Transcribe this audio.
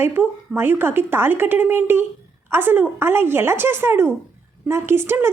వైపు మయూకాకి తాళి కట్టడం ఏంటి? అసలు అలా ఎలా చేస్తాడు? నాకు ఇష్టం లేదు.